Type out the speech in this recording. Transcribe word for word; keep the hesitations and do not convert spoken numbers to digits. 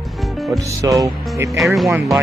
But so if everyone likes.